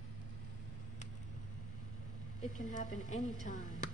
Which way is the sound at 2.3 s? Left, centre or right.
Left.